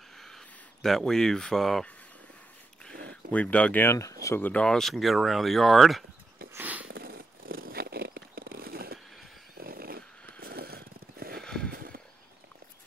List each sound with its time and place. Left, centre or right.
0.8 s speech: centre
3.3 s speech: left
3.8 s speech: left
4.4 s speech: left
4.6 s speech: centre
6.6 s dog: right
11.4 s horse: centre